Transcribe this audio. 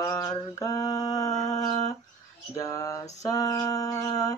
Jasa.